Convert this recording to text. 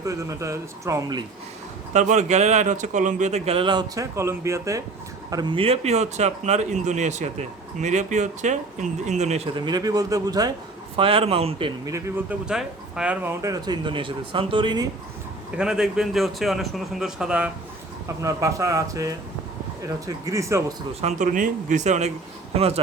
এই জন্য এটা স্ট্রমলি। তারপর গ্যালেরা, এটা হচ্ছে কলম্বিয়াতে, গ্যালেরা হচ্ছে কলম্বিয়াতে। আর মিরেপি হচ্ছে আপনার ইন্দোনেশিয়াতে, মিরেপি হচ্ছে ইন্দোনেশিয়াতে। মিরেপি বলতে বোঝায় ফায়ার মাউন্টেন, মিরেপি বলতে বোঝায় ফায়ার মাউন্টেন হচ্ছে ইন্দোনেশিয়াতে। সান্তোরিনি, এখানে দেখবেন যে হচ্ছে অনেক সুন্দর সুন্দর সাদা আপনার বাসা আছে, এটা হচ্ছে গ্রিসে অবস্থিত। সান্তোরিনি গ্রিসে অনেক ফেমাস।